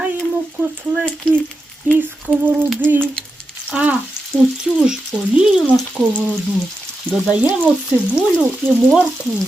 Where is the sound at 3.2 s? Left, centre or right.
Centre.